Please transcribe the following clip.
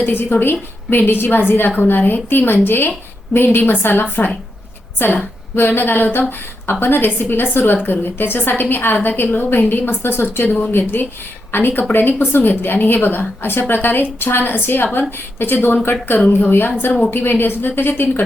पद्धतीची थोडी भेंडीची भाजी दाखवणार आहे, ती म्हणजे भेंडी मसाला फ्राय. चला, वेळ न घालवता आपण रेसिपीला सुरुवात करूया. त्याच्यासाठी मी अर्धा किलो भेंडी मस्त स्वच्छ धुवून घेतली आणि कपड्यांनी पुसून घेतली. आणि हे बघा, अशा प्रकारे छान असे आपण त्याचे दोन कट करून घेऊया. जर मोठी भेंडी असेल तर त्याचे तीन कट.